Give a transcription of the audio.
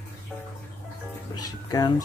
Bersihkan.